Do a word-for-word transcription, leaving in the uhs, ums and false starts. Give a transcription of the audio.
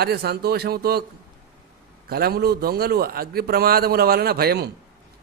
సంతోషముతో కలములు, దొంగలు, అగ్ని ప్రమాదముల వలన భయము.